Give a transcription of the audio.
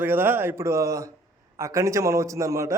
కదా, ఇప్పుడు అక్కడి నుంచే మనం వచ్చిందనమాట.